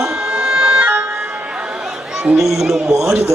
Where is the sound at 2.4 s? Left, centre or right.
Centre.